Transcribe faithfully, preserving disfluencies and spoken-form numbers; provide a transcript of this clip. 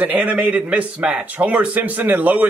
An animated mismatch. Homer Simpson and Lois.